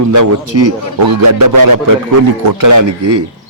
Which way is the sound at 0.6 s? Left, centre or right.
Right.